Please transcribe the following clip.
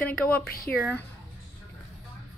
Gonna go up here.